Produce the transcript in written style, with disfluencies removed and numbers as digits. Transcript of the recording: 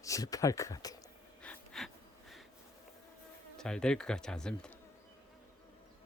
실패할 것 같아요. 잘 될 것 같지 않습니다.